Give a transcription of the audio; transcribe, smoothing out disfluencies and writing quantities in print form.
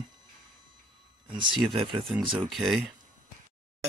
and see if everything's okay.